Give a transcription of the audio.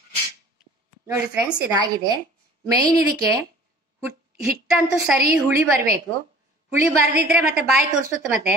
ನೋಡಿ ಫ್ರೆಂಡ್ಸ್, ಇದಾಗಿದೆ. ಮೇಯ್ನ್ ಇದಕ್ಕೆ ಹಿಟ್ಟಂತೂ ಸರಿ ಹುಳಿ ಬರಬೇಕು. ಹುಳಿ ಬರ್ದಿದ್ರೆ ಮತ್ತೆ ಬಾಯಿ ತೋರಿಸುತ್ತೆ ಮತ್ತೆ.